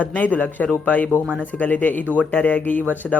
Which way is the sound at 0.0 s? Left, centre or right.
Left.